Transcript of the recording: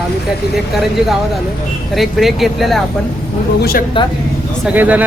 तालुक्यातील एक करंजी गावात आलो, तर एक ब्रेक घेतलेला आहे आपण. तुम्ही बघू शकता सगळेजण.